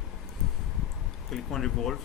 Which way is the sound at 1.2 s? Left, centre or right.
Centre.